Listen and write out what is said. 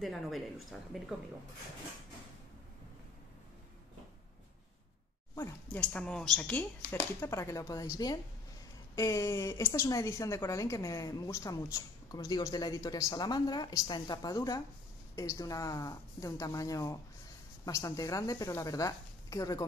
De la novela ilustrada. Ven conmigo. Bueno, ya estamos aquí, cerquita, para que lo podáis ver. Esta es una edición de Coralén que me gusta mucho. Como os digo, es de la editorial Salamandra, está en tapa dura, es de un tamaño bastante grande, pero la verdad que os recomiendo.